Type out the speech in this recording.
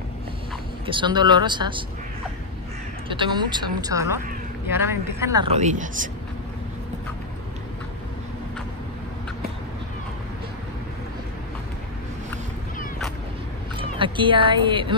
Que son dolorosas. Yo tengo mucho, mucho dolor y ahora me empiezan las rodillas. Aquí hay...